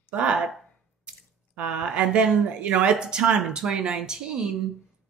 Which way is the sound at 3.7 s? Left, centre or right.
Centre.